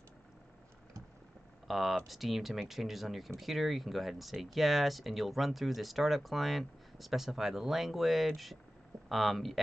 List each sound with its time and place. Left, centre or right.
1.7 s speech: centre